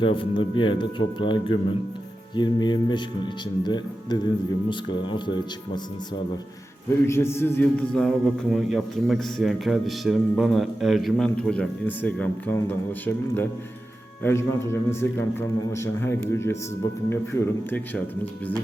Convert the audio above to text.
Etrafında bir yerde toprağa gömün. 20-25 gün içinde dediğiniz gibi muskaların ortaya çıkmasını sağlar. Ve ücretsiz yıldızname bakımı yaptırmak isteyen kardeşlerim bana Ercüment Hocam Instagram kanalından ulaşabilirler. Ercüment Hocam Instagram kanalına ulaşan herkese ücretsiz bakım yapıyorum. Tek şartımız bizi